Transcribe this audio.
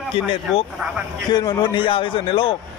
กินเนสบุ๊กคลื่นมนุษย์ที่ยาวที่สุดในโลก